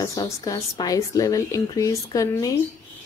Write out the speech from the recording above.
सा उसका spice level increase करने।